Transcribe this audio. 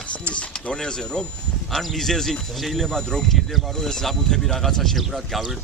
ხსნის დონეზე, რომ ან მიზეზით შეიძლება დრო გჭირდება, რომ ეს ზაბუთები რაღაცა შევკრათ.